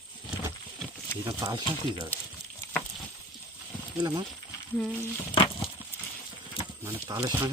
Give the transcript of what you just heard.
এটা তাল শাঁসই যাবে, বুঝলে মা? মানে তালের শাঁস।